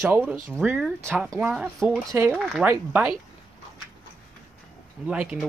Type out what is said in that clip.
Shoulders, rear, top line, full tail, right bite. I'm liking the